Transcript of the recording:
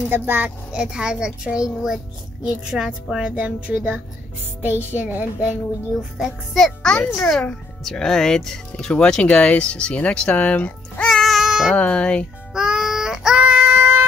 In the back, it has a train which you transport them to the station and then you fix it under. That's right. Thanks for watching, guys. See you next time. Bye. Bye.